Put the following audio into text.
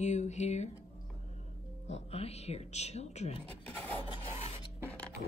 You hear? Well, I hear children.